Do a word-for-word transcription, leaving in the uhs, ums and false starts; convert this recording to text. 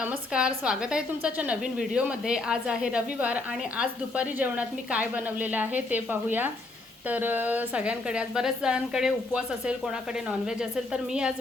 नमस्कार, स्वागत आहे तुमचं नवीन व्हिडिओमध्ये. आज आहे रविवार आणि आज दुपारी जेवणात मी काय बनवलेलं आहे ते पाहूया. तर सगळ्यांकडे आज बऱ्याच जणांकडे उपवास असेल, कोणाकडे नॉनव्हेज असेल, तर मी आज.